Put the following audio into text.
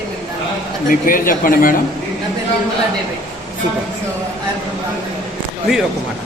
మీ పేరు చెప్పండి మేడం. నా పేరు Nirmala David. Super. So I'm from మీ ఒక మాట.